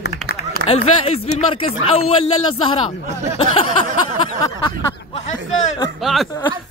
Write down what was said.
الفائز بالمركز الأول لاله زهرة. وحسن.